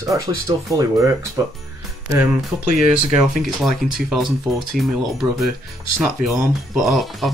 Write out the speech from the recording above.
It actually still fully works, but a couple of years ago, I think it's like in 2014, my little brother snapped the arm, but I've